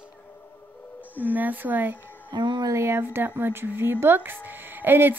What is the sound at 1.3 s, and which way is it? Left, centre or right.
Speech, right.